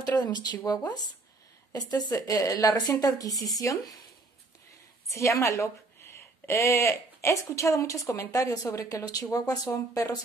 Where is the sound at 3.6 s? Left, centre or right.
Left.